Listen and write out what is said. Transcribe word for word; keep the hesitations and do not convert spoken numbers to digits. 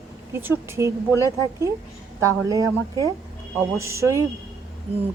কিছু ঠিক বলে থাকি তাহলে আমাকে অবশ্যই।